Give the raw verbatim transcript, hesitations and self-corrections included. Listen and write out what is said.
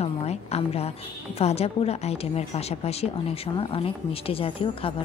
সময় আমরা ভাজা পোড়া আইটেমের পাশাপাশি অনেক সময় অনেক মিষ্টি জাতীয় খাবার।